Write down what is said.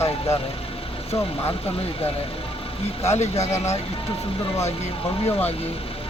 ಇದ್ದಾರೆ. ಸೊ ಮಾಡ್ತಾನೂ ಇದ್ದಾರೆ. ಈ ಖಾಲಿ ಜಾಗನ ಇಷ್ಟು ಸುಂದರವಾಗಿ, ಭವ್ಯವಾಗಿ.